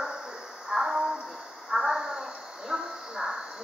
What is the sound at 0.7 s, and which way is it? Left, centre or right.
Music, centre.